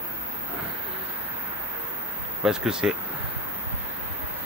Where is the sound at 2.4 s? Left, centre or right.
Centre.